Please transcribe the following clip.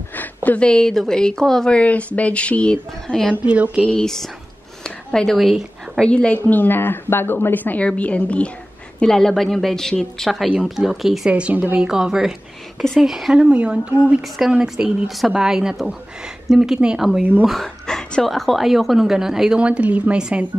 Duvet, duvet covers, bed sheet, ayan, pillowcase. By the way, are you like me na bago umalis ng Airbnb, nilalabhan yung bedsheet, tsaka yung pillowcases, yung duvet cover? Kasi, alam mo yon, 2 weeks kang nagstay dito sa bahay na to. Dumikit na yung amoy mo. So, ako ayoko nung ganun. I don't want to leave my scent.